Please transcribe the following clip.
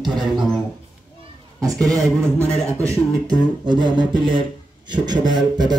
আজকের এই আইবুর রহমানের আকস্মিক মৃত্যু ও দোয়া মাহফিলের শোকসভার প্রধান।